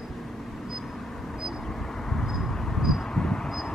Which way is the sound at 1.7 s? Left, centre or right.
Centre.